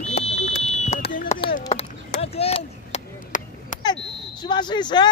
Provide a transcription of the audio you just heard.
Subhashish.